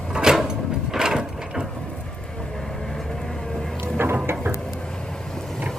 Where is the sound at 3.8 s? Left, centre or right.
Right.